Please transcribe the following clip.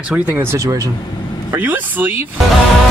So what do you think of the situation? Are you asleep?